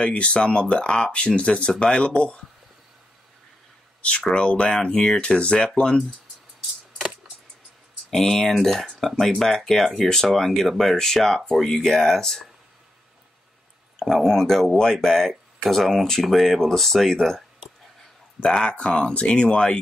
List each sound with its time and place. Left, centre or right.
0.0 s speech: left
4.4 s speech: left
8.1 s speech: centre
13.9 s speech: centre
18.4 s speech: centre